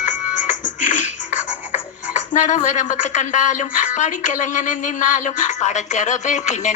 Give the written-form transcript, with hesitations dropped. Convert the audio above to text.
നടവരമ്പത്ത് കണ്ടാലും പഠിക്കലങ്ങനെ നിന്നാലും പടച്ചറബേ പിന്നെ.